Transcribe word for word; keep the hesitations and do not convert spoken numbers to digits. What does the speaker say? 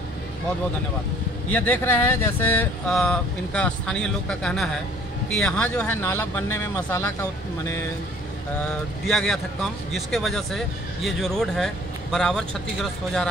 बहुत बहुत धन्यवाद। ये देख रहे हैं जैसे आ, इनका स्थानीय लोग का कहना है कि यहाँ जो है नाला बनने में मसाला का माने दिया गया था कम, जिसके वजह से ये जो रोड है बराबर क्षतिग्रस्त हो जा रहा।